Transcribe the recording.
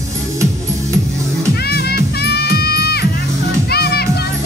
น่ารักมาก น่ารัก